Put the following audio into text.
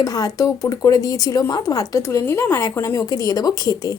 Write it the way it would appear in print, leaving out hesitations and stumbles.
ভাতও উপর করে দিয়েছিল মা, তো ভাতটা তুলে নিলাম আর এখন আমি ওকে দিয়ে দেবো খেতে।